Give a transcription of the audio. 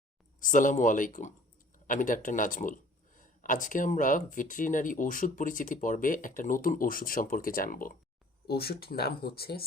আসসালামু আলাইকুম, আমি ডাক্তার নাজমুল। আজকে আমরা ভেটেরিনারি ঔষধ পরিচিতি পর্বে একটা নতুন ঔষধ সম্পর্কে জানব। ঔষধটির নাম হচ্ছে।